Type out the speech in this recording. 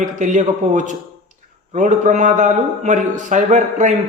మీకు తెలియకపోవచ్చు. రోడ్డు ప్రమాదాలు మరియు సైబర్ క్రైమ్.